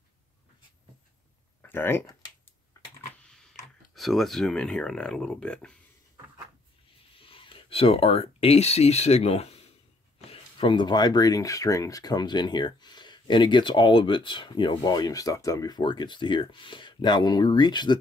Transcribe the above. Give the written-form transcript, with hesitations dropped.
All right. So let's zoom in here on that a little bit. So our AC signal from the vibrating strings comes in here, and it gets all of its, volume stuff done before it gets to here. Now, when we reach the